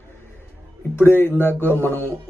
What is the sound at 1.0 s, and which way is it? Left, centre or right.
Speech, left.